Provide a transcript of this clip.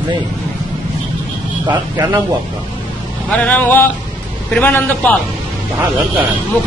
नहीं। क्या नाम हुआ आपका? हमारा नाम हुआ प्रेमानंद पाल। कहाँ घर का है?